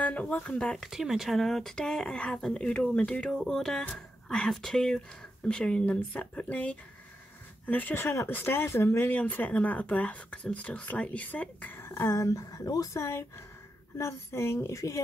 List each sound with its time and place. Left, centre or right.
0.0 s speech: left
0.7 s speech: centre; by 7.9 s left
7.9 s speech: left
9.1 s speech: left
11.7 s a woman's voice: left